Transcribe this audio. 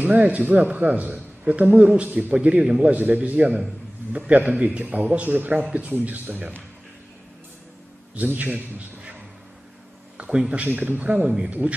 Знаете, вы абхазы. Это мы, русские, по деревьям лазили обезьяны в V веке, а у вас уже храм в Пицунде стоял. Замечательно совершенно. Какое отношение к этому храму имеет? Лучше